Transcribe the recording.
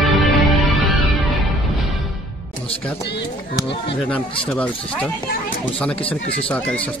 नमस्कार, मेरो नाम कृष्णबाबु श्रेष्ठ। म सनकिशन कृषि सहकारी संस्था।